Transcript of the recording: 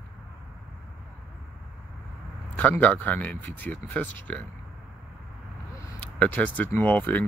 Kann gar keine Infizierten feststellen. Er testet nur auf